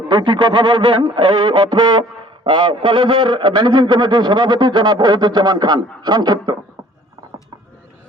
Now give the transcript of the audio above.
দুটি কথা বলবেন এই অত্র কলেজের ম্যানেজিং কমিটির সভাপতি জনাব ওহিদুজ্জামান খান, সংক্ষিপ্ত।